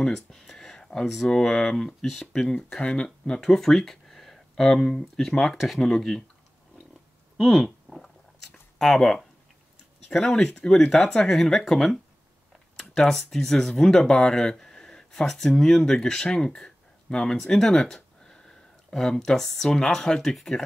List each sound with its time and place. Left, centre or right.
0.0 s speech: centre
2.5 s speech: left
3.4 s speech: centre
7.4 s speech: centre